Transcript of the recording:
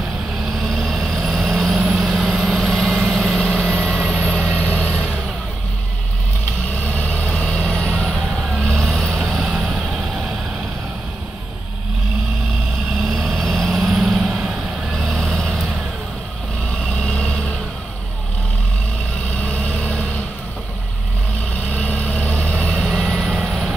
(no speech)